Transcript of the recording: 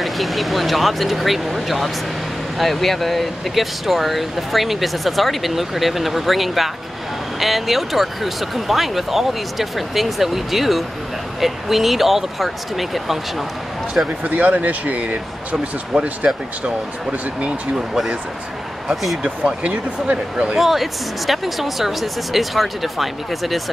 To keep people in jobs and to create more jobs. We have the gift store, the framing business that's already been lucrative and that we're bringing back, and the outdoor crew. So combined with all these different things that we do, we need all the parts to make it functional. Stephanie, for the uninitiated, somebody says, what is Stepping Stones? What does it mean to you and what is it? How can you define it, really? Well, it's Stepping Stone Services is hard to define because it is such